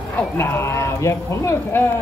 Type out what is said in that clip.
Oh, nou, je hebt geluk.